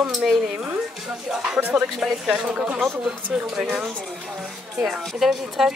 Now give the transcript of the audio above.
Meenemen. Voor het geval ik spijt krijg, dan kan ik hem altijd nog terugbrengen. Want ja, ik denk dat die trui